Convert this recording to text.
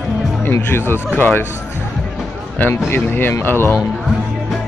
In Jesus Christ and in Him alone.